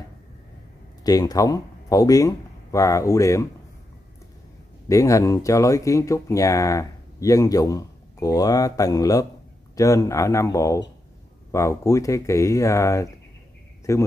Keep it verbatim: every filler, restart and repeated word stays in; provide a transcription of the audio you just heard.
Truyền thống, phổ biến và ưu điểm. Điển hình cho lối kiến trúc nhà dân dụng của tầng lớp trên ở Nam Bộ vào cuối thế kỷ thứ.